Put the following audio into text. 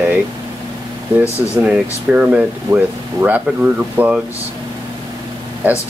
This is an experiment with RapidRooter plugs, S.